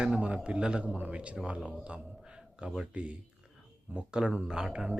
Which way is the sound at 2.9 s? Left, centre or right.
Right.